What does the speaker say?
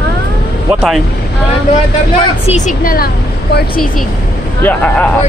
What time? Pork sisig na lang. Pork sisig. Yeah.